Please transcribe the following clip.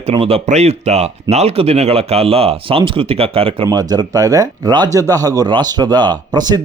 ಕಾರ್ಯಕ್ರಮದ ಪ್ರಯುಕ್ತ 4 ದಿನಗಳ ಕಾಲ ಸಾಂಸ್ಕೃತಿಕ ಕಾರ್ಯಕ್ರಮ ಜರುಗ್ತಾ ಇದೆ. ರಾಜ್ಯದ ಹಾಗೂ ರಾಷ್ಟ್ರದ ಪ್ರಸಿದ್ಧ.